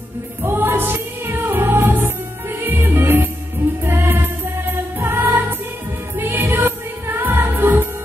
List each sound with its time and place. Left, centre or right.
0.4 s music: right